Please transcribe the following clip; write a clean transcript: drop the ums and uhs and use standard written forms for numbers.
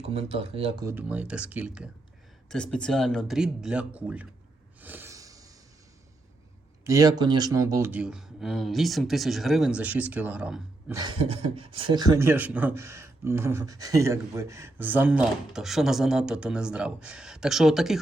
Коментар, як ви думаєте, скільки? Це спеціально дріт для куль. І я, звісно, обалдів. 8 тисяч гривень за 6 кілограм. Це, звісно, ну, якби занадто. Що на занадто, то не здраво. Так що такий.